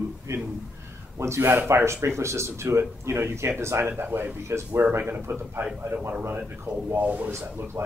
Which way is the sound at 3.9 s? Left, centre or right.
Right.